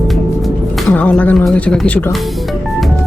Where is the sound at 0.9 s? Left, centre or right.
Centre.